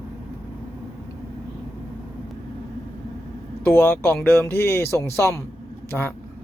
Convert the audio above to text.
ตัวกล่องเดิมที่ส่งซ่อมนะฮะ